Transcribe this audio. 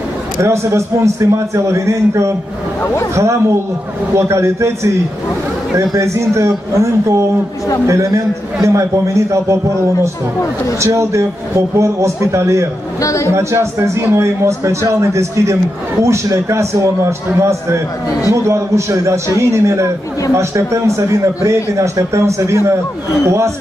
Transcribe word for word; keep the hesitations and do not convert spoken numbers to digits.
Vreau să vă spun, stimați ialoveneni, că hramul localității reprezintă încă un element nemaipomenit al poporului nostru, cel de popor ospitalier. În această zi noi, în mod special, ne deschidem ușile caselor noastre, nu doar ușile, dar și inimile. Așteptăm să vină prieteni, așteptăm să vină oaspeți.